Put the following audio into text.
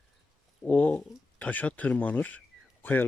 O taşa tırmanır. Kayalara.